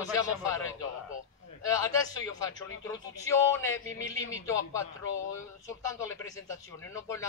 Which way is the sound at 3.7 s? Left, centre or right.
Left.